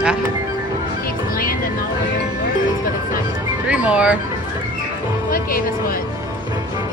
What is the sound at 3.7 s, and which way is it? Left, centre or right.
Music, centre.